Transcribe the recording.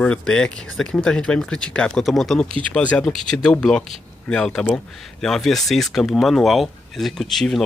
Vortec. Isso daqui muita gente vai me criticar, porque eu tô montando um kit baseado no kit Delblock nela, tá bom? Ele é uma V6 câmbio manual, Executive.